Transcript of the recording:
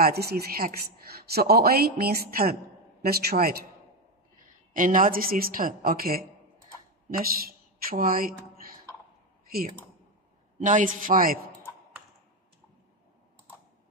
This is hex. So OA means 10. Let's try it. And now this is 10. Okay. Let's try here. Now it's 5.